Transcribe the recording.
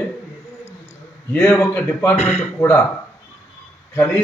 ఏ ఒక్క డిపార్ట్మెంట్ కూడా కనీసం.